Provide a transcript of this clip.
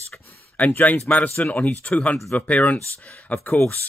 And James Maddison on his 200th appearance, of course.